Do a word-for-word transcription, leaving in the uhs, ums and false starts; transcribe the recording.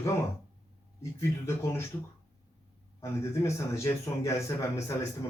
Ama ilk videoda konuştuk. Hani dedim ya sana, Gedson gelse ben mesela istemem.